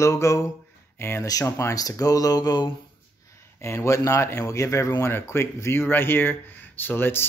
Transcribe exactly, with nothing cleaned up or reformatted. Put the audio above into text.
Logo and the Shompine's To Go logo and whatnot, and we'll give everyone a quick view right here. So let's